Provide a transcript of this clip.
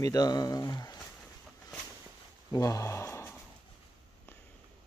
입니다. 와.